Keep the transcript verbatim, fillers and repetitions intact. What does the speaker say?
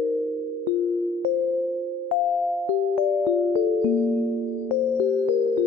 (no speech)